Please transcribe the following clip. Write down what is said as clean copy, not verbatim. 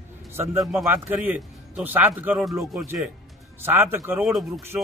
સંદર્ભમાં વાત કરીએ તો 7 કરોડ લોકો છે, 7 કરોડ વૃક્ષો.